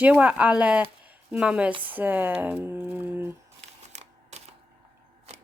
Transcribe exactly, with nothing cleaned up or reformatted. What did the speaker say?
Wzięła, ale mamy z... Um,